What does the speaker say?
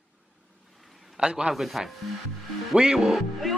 Let's go have a good time. We will.